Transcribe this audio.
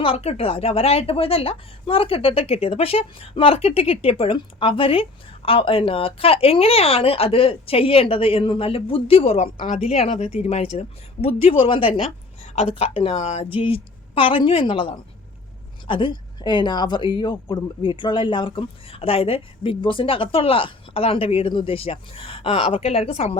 നറുക്കിട്ടത്. അവരായിട്ട് പോയതല്ല, നറുക്കിട്ടിട്ട് കിട്ടിയത്. പക്ഷേ നറുക്കിട്ട് കിട്ടിയപ്പോഴും അവർ പിന്നെ എങ്ങനെയാണ് അത് ചെയ്യേണ്ടത് എന്ന് നല്ല ബുദ്ധിപൂർവ്വം അതിലെയാണ് അത് തീരുമാനിച്ചത്. ബുദ്ധിപൂർവ്വം തന്നെ അത് പറഞ്ഞു എന്നുള്ളതാണ്. അത് പിന്നെ അവർ അയ്യോ കുടുംബ വീട്ടിലുള്ള എല്ലാവർക്കും, അതായത് ബിഗ് ബോസിന്റെ അകത്തുള്ള, അതാണ് എന്റെ വീടെന്ന് ഉദ്ദേശിച്ച, അവർക്കെല്ലാവർക്കും.